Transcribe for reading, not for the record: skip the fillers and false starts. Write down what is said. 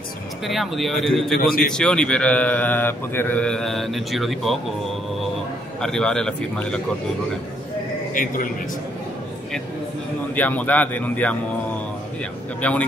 Speriamo di avere delle condizioni per poter nel giro di poco arrivare alla firma dell'accordo di programma. Entro il mese. Non diamo date, non diamo... Vediamo, abbiamo un